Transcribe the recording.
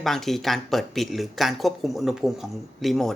บางทีการเปิดปิดหรือการควบคุมอุณหภูมิของรีโมท